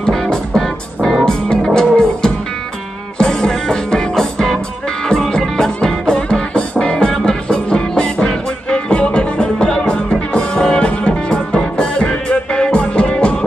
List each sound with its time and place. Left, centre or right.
0.0 s music: centre